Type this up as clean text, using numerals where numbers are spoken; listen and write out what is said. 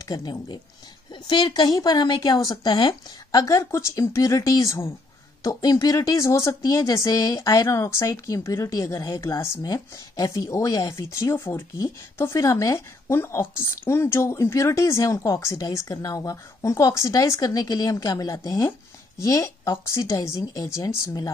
करने होंगे। फिर कहीं पर हमें क्या हो सकता है, अगर कुछ इम्प्योरिटीज हों तो इम्प्योरिटीज हो सकती हैं, जैसे आयरन ऑक्साइड की इम्प्योरिटी अगर है ग्लास में FeO या Fe3O4 की, तो फिर हमें उन जो इम्प्योरिटीज हैं उनको ऑक्सीडाइज करना होगा। उनको ऑक्सीडाइज करने के लिए हम क्या मिलाते हैं, ये ऑक्सीडाइजिंग एजेंट्स मिला।